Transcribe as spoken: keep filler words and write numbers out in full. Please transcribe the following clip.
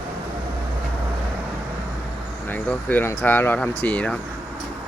นั่นก็คือหลังคารอทำสีนะครับ